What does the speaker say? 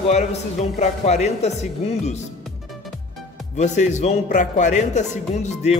Agora vocês vão para 40 segundos. Vocês vão para 40 segundos de